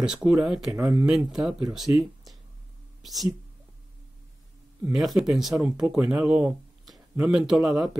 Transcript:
Frescura, que no es menta, pero sí me hace pensar un poco en algo, no es mentolada,